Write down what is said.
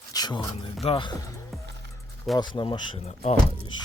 Чорний дах. Класна машина. А, і